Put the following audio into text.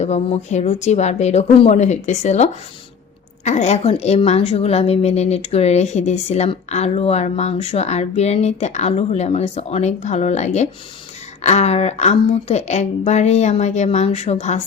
বা মুখে রুচি বাড়বে এরকম মনে হইতেছিল। আর এখন এই মাংসগুলো আমি ম্যারিনেট করে রেখে দিয়েছিলাম, আলু আর মাংস। আর বিরিয়ানিতে আলু হলে আমার কাছে অনেক ভালো লাগে। আর আম্মু তো একবারেই আমাকে মাংস।